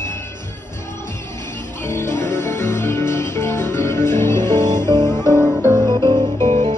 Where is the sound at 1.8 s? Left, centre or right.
Left.